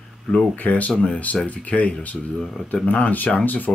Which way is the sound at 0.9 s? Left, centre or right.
Centre.